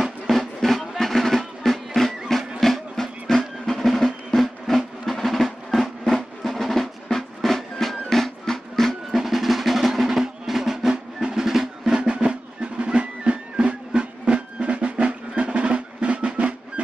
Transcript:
(no speech)